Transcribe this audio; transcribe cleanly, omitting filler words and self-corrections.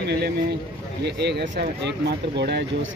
मेले में ये एक ऐसा एकमात्र घोड़ा है जो।